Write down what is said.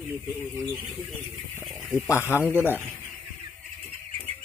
Di Pahang tuh dah.